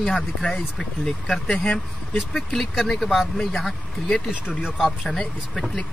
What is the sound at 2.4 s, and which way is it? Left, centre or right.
Speech, centre.